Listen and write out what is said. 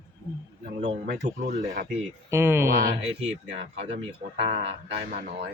ยังลงไม่ทุกรุ่นเลยครับพี่ อืม เพราะว่าไอทีบเนี่ยเขาจะมีโควต้าได้มาน้อย